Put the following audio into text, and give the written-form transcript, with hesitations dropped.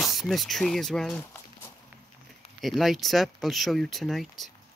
Christmas tree as well. It lights up, I'll show you tonight.